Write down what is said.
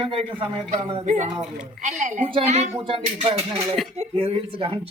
കഴിക്കുന്ന സമയത്താണ് അത് കാണാറുള്ളത്. അല്ല അല്ല. പൂച്ചാണ്ടി പൂച്ചാണ്ടി ഞങ്ങള് ഈ റീൽസ് കാണിച്ചു.